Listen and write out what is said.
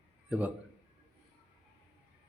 हे बघ.